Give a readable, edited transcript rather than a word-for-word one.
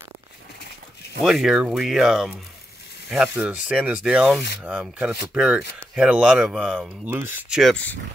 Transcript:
Wood here, we have to sand this down, kind of prepare it. Had a lot of loose chips.